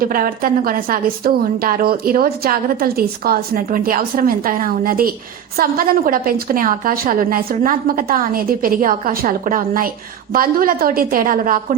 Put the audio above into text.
ప్రవర్తనను కొనసాగిస్తూ ఉంటారు. ఈ రోజు జాగ్రత్తలు తీసుకోవాల్సినటువంటి అవసరం ఎంతైనా ఉన్నది. సంపదను కూడా పెంచుకునే అవకాశాలు ఉన్నాయి. సృజనాత్మకత అనేది పెరిగే అవకాశాలు కూడా ఉన్నాయి. బంధువులతోటి తేడాలు రాకుండా.